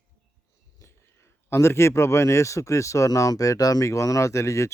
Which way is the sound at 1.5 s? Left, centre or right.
Left.